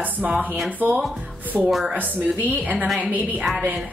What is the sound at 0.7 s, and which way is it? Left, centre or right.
Speech, right.